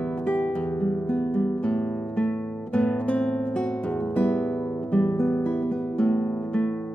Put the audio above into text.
(no speech)